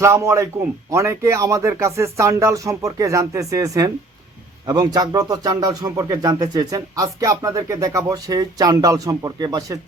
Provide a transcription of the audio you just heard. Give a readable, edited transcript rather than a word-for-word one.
আসসালামু আলাইকুম। অনেকে আমাদের কাছে চান্ডাল সম্পর্কে জানতে চেয়েছেন এবং জাগ্রত চান্ডাল সম্পর্কে জানতে চেয়েছেন। আজকে আপনাদেরকে দেখাবো সেই চান্ডাল সম্পর্কে বা সেই